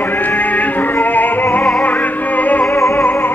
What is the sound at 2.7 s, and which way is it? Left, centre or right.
Music, left.